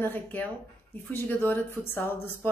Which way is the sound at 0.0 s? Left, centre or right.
Left.